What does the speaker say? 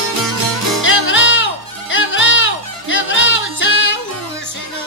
E vrau, e vrau, e vrau Çaushin.